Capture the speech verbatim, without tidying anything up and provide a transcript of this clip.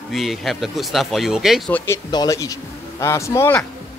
We have the good stuff for you, okay? So eight dollars each. Uh, small lah.